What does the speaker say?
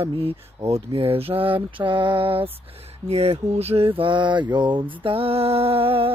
Odmierzam czas, nie używając dat.